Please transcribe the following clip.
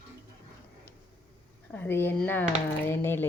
அது என்ன எண்ணெயில்.